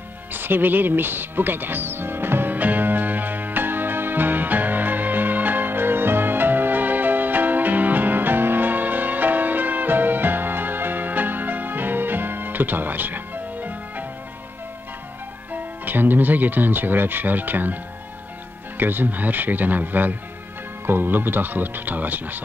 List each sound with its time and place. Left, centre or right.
0.3 s music: right
15.5 s speech: right
18.8 s speech: right